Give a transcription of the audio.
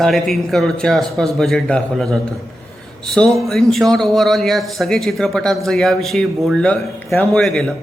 3.5 करोडच्या आसपास बजेट दाखवलं जातं. So in short, overall या सगळे चित्रपटांचं याविषयी बोललं त्यामुळे गेलं.